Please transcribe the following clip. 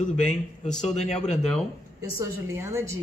Tudo bem? Eu sou o Daniel Brandão. Eu sou Juliana Dias.